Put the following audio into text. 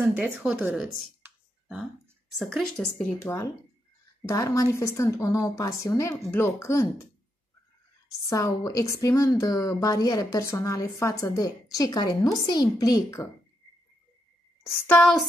Sunteți hotărâți, da? Să creșteți spiritual, dar manifestând o nouă pasiune, blocând sau exprimând bariere personale față de cei care nu se implică, stau.